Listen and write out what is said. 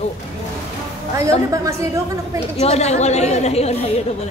Ayo udah, Mas Edo kan aku pengen kencing. Yaudah, boleh, yaudah, yaudah, yaudah, boleh.